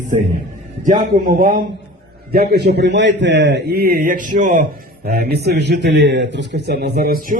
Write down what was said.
Сцені. Дякуємо вам, дякую, що приймаєте. І якщо місцеві жителі Трускавця нас зараз чують,